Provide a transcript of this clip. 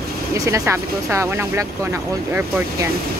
Yung sinasabi ko sa unang vlog ko na old airport yan.